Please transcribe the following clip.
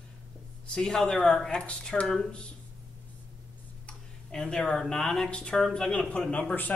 See how there are x terms and there are non-x terms? I'm going to put a number